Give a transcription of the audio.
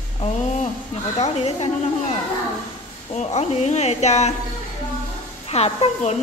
Ồ, nyuam qhuav tau ob hlis thiab xya hnub no los? Ob hlis cas pham tag npaum.